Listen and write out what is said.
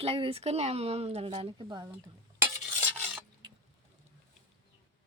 ఇట్లా తీసుకొని అన్నం తినడానికి బాగుంటుంది.